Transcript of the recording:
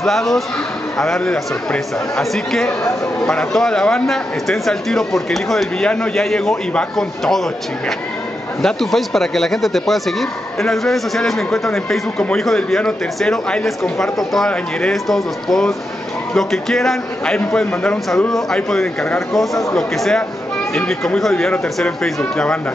Lados a darle la sorpresa. Así que para toda la banda, esténse al tiro porque el hijo del villano ya llegó y va con todo, chinga. Da tu face para que la gente te pueda seguir. En las redes sociales me encuentran en Facebook como Hijo del Villano Tercero. Ahí les comparto toda la ñerez, todos los posts, lo que quieran. Ahí me pueden mandar un saludo, ahí pueden encargar cosas, lo que sea. Como Hijo del Villano Tercero en Facebook, la banda.